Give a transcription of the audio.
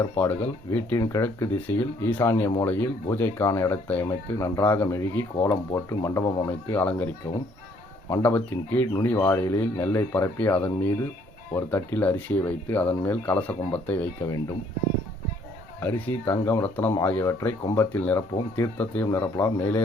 ஏற்பாடுகள்: வீட்டின் கிழக்கு திசையில் ஈசான்ய மூலையில் பூஜைக்கான இடத்தை அமைத்து நன்றாக மெழுகி கோலம் போட்டு மண்டபம் அமைத்து அலங்கரிக்கவும். மண்டபத்தின் கீழ் நுனி வாழையிலில் நெல்லை பரப்பி அதன் மீது ஒரு தட்டில் அரிசியை வைத்து அதன் மேல் கலச கும்பத்தை வைக்க வேண்டும். அரிசி, தங்கம், ரத்னம் ஆகியவற்றை கும்பத்தில் நிரப்பவும். தீர்த்தத்தையும் நிரப்பலாம். மேலே.